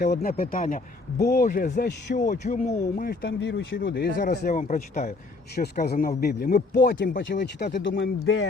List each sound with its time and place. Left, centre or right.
0.0 s speech: left